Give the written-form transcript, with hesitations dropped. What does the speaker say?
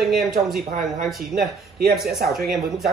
Anh em trong dịp 2 29 này thì em sẽ xảo cho anh em với mức giá.